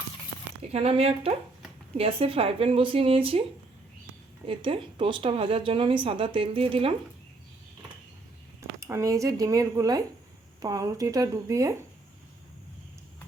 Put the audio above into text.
এখানে আমি একটা গ্যাসে ফ্রাই প্যান বসিয়ে নিয়েছি। এতে টোস্টটা ভাজার জন্য আমি সাদা তেল দিয়ে দিলাম। আমি এই যে ডিমের গোলায় পাউরুটিটা ডুবিয়ে।